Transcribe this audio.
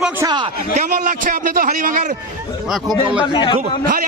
সাহা, কেমন লাগছে? আপনি তো হাড়িভাঙার খুব ভালো লাগছে। খুব।